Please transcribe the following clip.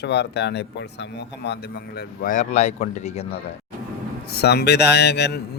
വാർത്തയാണ് ഇപ്പോൾ സമൂഹ മാധ്യമങ്ങളിൽ വൈറലായിക്കൊണ്ടിരിക്കുന്നത്. സംവിധായകൻ.